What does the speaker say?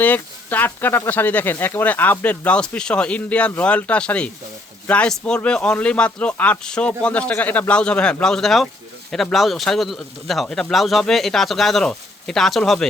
টাটকা টাটকা শাড়ি দেখেন, একেবারে update blouse piece সহ ইন্ডিয়ান রয়্যালটা শাড়ি। প্রাইস পড়বে অনলি মাত্র 850 টাকা। এটা ব্লাউজ হবে, হ্যাঁ ব্লাউজ দেখাও, এটা ব্লাউজ শাড়ি দেখাও, এটা ব্লাউজ হবে, এটা আঁচল গায়ে ধরো, এটা আঁচল হবে।